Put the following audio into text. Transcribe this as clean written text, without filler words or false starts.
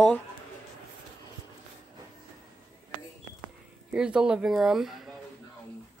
Here's the living room.